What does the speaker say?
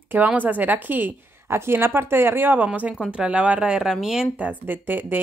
¿Qué vamos a hacer aquí? Aquí en la parte de arriba vamos a encontrar la barra de herramientas de